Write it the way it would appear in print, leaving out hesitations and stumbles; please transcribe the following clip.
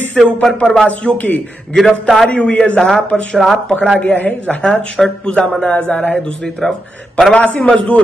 से ऊपर प्रवासियों की गिरफ्तारी हुई है, जहां पर शराब पकड़ा गया है, जहां छठ पूजा मनाया जा रहा है। दूसरी तरफ प्रवासी मजदूर।